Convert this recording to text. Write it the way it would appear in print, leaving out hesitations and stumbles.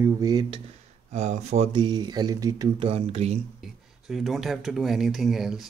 You wait for the LED to turn green. So you don't have to do anything else.